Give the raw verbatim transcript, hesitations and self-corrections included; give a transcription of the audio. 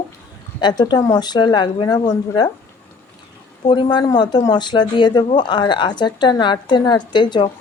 এতটা মশলা লাগবে না বন্ধুরা, পরিমাণ মতো মশলা দিয়ে দেবো। আর আচারটা নাড়তে নাড়তে যখন